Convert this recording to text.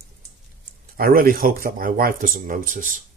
I really hope that my wife doesn't notice.